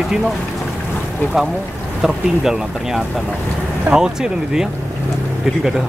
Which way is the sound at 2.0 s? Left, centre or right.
Centre.